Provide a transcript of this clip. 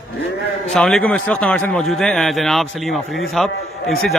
अस्सलाम वालेकुम। इस वक्त हमारे साथ मौजूद हैं जनाब सलीम आफरीदी साहब, इनसे।